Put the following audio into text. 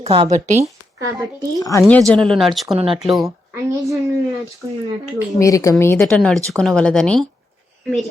కాబట్టి కాబట్టి అన్యజనులు నడుచుకున్నట్లు అన్యజనులు నడుచుకున్నట్లు మీరిక మీదట నడుచుకునవలదని మీరు.